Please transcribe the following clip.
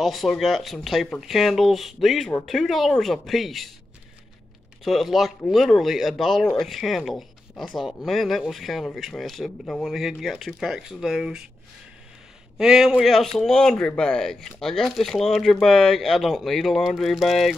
Also got some tapered candles. These were $2 a piece. So it's like literally $1 a candle. I thought, man, that was kind of expensive. But I went ahead and got 2 packs of those. And we got some laundry bag. I got this laundry bag. I don't need a laundry bag.